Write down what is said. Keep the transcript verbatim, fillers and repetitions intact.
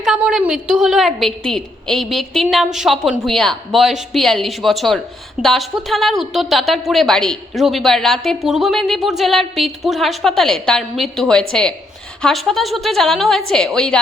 কামড়ে মৃত্যু হলো এক ব্যক্তির। এই ব্যক্তির নাম স্বপন ভূঁইয়া, বয়স বিয়াল্লিশ বছর, দাসপুর থানার উত্তর তাতারপুরে বাড়ি। রবিবার রাতে পূর্ব মেদিনীপুর জেলার পিতপুর হাসপাতালে তার মৃত্যু হয়েছে। হাসপাতাল সূত্রে জানানো হয়েছে, ওই।